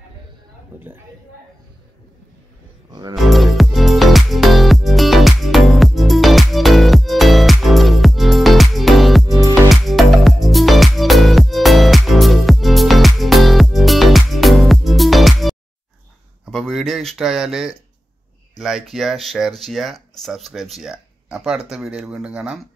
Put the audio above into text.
അപ്പോൾ വീഡിയോ ഇഷ്ടമായാൽ ലൈക്ക് ചെയ്യുക, ഷെയർ ചെയ്യുക, സബ്സ്ക്രൈബ് ചെയ്യുക. അപ്പോൾ അടുത്ത വീഡിയോയിൽ വീണ്ടും കാണാം.